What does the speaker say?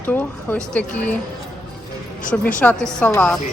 Ось такі, щоб мішати салат.